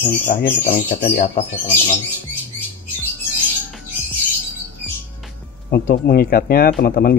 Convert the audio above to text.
Dan terakhir kita mengikatnya di atas ya teman-teman. Untuk mengikatnya teman-teman